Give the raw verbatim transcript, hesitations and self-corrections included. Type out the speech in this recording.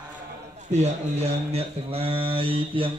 ទាលៀងអ្នកទាំងឡាយទាំង